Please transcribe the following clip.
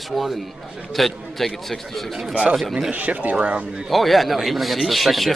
One and take it 60, 65. So, I mean, he's shifty around. Oh, yeah, no, he's shifty.